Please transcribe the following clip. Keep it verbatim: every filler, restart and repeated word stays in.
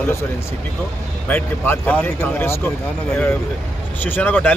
कांग्रेस और N C P को बैठ के बात करते हैं, कांग्रेस को, शिवसेना को।